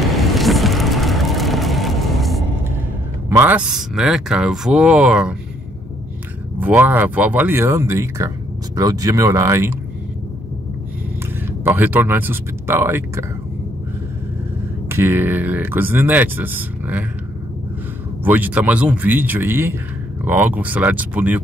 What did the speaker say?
Mas, né, cara, eu vou avaliando aí, cara. Esperar o dia melhorar aí. Pra retornar nesse hospital aí, cara. Que coisas inéditas, né? Vou editar mais um vídeo aí. Logo será disponível.